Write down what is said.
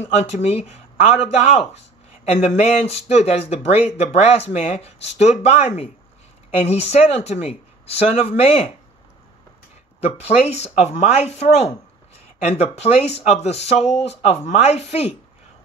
Unto me out of the house. And the man stood, that is the brass man, stood by me. And he said unto me, Son of man, the place of my throne and the place of the soles of my feet,